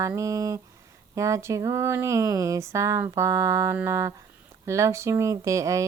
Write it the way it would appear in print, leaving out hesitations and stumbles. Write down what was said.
याची गुणी संपन्न. लक्ष्मी ते.